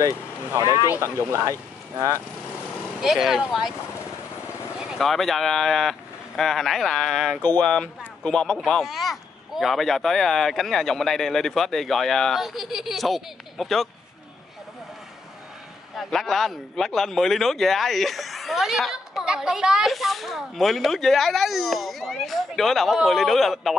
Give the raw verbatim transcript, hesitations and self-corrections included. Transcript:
Đi, hồi để chú tận dụng lại. Đó. Ok. Rồi bây giờ à, à, hồi nãy là cu cu bom móc phải không? Rồi bây giờ tới cánh vòng bên đây đi, lady first đi, rồi à, Su móc trước. Lắc lên, lắc lên mười ly nước về ai? mười ly nước. Chắc con đây xong. mười ly nước về ai đây? Đứa nào móc mười ly nước là đầu.